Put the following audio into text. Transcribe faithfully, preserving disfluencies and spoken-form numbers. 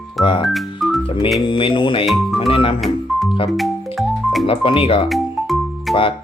ว่าจะมีเมนูไหนมาแนะนำแฮมครับ สำหรับวันนี้ก็ ฝาก